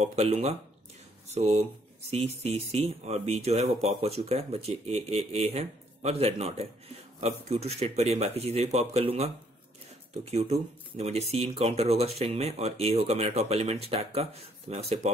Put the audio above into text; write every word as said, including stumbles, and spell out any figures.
Pop कर लूंगा। सो सी सी सी और बी जो है वो पॉप हो चुका है, बचे ए ए ए है और जेड not है। अब Q to state पर ये बाकी चीजें भी पॉप कर लूंगा। तो क्यू टू जो मुझे सी इनकाउंटर होगा स्ट्रिंग में और ए होगा मेरा top element stack का, तो मैं उसे पॉप।